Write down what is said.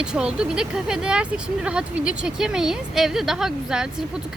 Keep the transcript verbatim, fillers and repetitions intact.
Geç oldu. Bir de kafede yersek şimdi rahat video çekemeyiz. Evde daha güzel. Tripodu.